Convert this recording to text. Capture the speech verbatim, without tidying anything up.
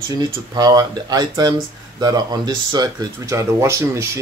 Continue to power the items that are on this circuit, which are the washing machine.